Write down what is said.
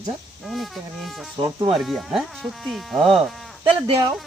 অনেক টাকা নিয়ে এসেছো। সব তোমার দিয়া। হ্যাঁ। সত্যি? হ্যাঁ। তাহলে দেও।